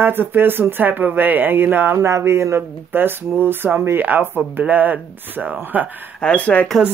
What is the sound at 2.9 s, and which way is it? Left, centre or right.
Speech, right.